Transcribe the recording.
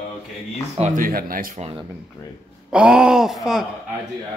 Keggies. Oh, I thought you had an ice for one. That'd been great. Oh, fuck. I do.